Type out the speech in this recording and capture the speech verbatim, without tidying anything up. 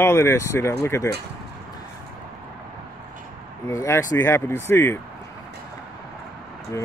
All of that shit out. Look at that. I was actually happy to see it. You